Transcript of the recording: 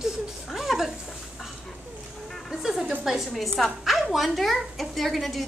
I have a, this is a good place for me to stop. I wonder if they're going to do